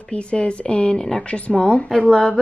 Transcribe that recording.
Pieces in an extra small. I love